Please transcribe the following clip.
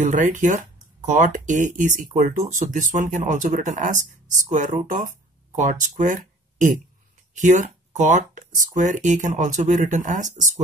We'll write here cot A is equal to, so this one can also be written as square root of cot square A. Here cot square A can also be written as square